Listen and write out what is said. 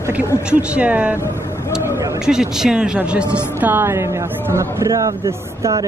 Takie uczucie, czuję się ciężar, że jest to stare miasto, naprawdę stare.